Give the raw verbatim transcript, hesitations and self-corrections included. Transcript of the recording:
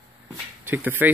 Take the face.